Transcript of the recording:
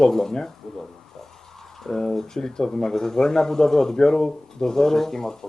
Budowlą, nie? Budowlą, tak. Czyli co wymaga? Zezwolenia na budowę, odbioru, dozoru. Przede wszystkim.